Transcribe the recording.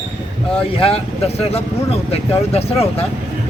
ह्या दसऱ्याला पूर्ण होत आहेत. त्यावेळी दसरा होता.